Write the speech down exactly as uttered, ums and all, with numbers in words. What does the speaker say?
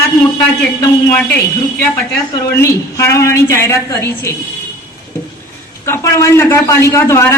સાત મોટા ચેકડેમ માટે રૂપિયા પચાસ કરોડની ફાળવણીની જાહેરાત કરી છે. કપડવંજ નગરપાલિકા દ્વારા.